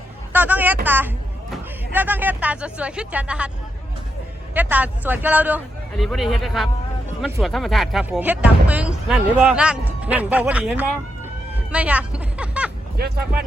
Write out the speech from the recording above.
เราต้องเฮ็ดตา เราต้องเฮ็ดตาสวยๆขึ้นจานอาร์ตเฮ็ดตาสวยก็เราดู อันนี้ไม่ได้เฮ็ดนะครับ มันสวนธรรมชาติครับผม เฮ็ดดังปึ้ง นั่นเห็นบ่ นั่น นั่นบ่ว่าดีเห็นบ่ ไม่อยาก เดี๋ยวสักวัน